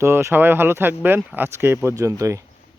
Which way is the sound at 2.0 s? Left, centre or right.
Right.